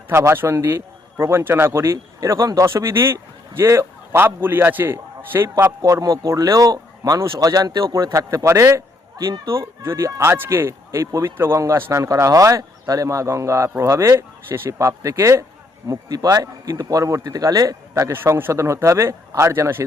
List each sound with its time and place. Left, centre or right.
0.1 s a man's voice: right
5.8 s speech: right
8.1 s a man's voice: right
9.1 s speech: right
9.5 s a man's voice: right
15.9 s speech: right
18.1 s a man's voice: right